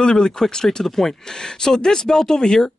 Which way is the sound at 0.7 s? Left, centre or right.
Centre.